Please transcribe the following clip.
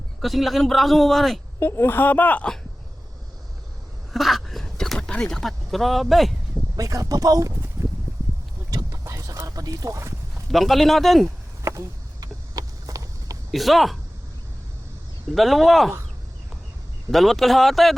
Kasing laki ng braso mo, pare. Oh, ang haba. Jackpot, pare, jackpot. Grabe. May karpa pa oh. Jackpot tayo sa karpa dito ah. Dangkalin natin. Isa. Dalawa. Dalawa't kalahati.